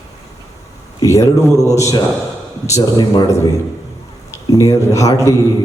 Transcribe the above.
2.5 ವರ್ಷ ಜರ್ನಿ ಮಾಡಿದ್ವಿ. Near hardly.